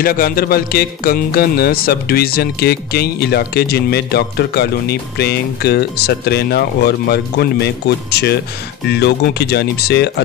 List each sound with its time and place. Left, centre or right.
0.0 s music: left